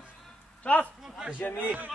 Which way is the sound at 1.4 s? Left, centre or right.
Left.